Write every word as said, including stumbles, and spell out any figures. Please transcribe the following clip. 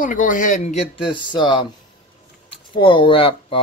I'm gonna go ahead and get this um, foil wrap uh,